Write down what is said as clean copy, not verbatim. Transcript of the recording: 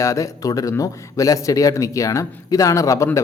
തുടരുന്നു. വില സ്റ്റഡിയായിട്ട് നിൽക്കുകയാണ്. ഇതാണ് റബ്ബറിന്റെ.